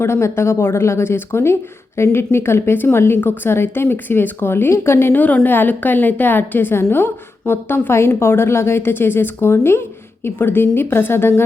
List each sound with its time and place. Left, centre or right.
0.0 s a woman's voice: left